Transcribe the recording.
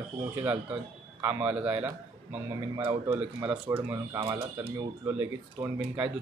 खूप उशीर झाला होता कामाला जायला. मग मम्मीने मला उठवलं की मला सोड म्हणून कामाला, तर मी उठलो लगेच. तोंड बिन काय.